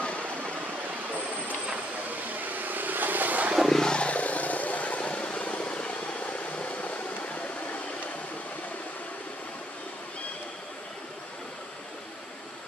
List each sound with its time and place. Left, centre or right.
2.0 s vehicle: right
3.6 s vehicle: centre; by 7.8 s left